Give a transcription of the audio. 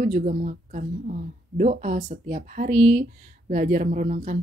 Juga melakukan doa setiap hari, belajar merenungkan.